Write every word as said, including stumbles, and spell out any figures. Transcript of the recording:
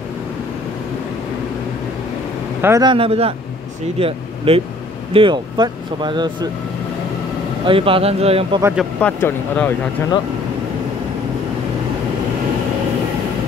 台北站，台北站，十一点零六分，首发的是二一八三四用八八九八九零二到一条全了。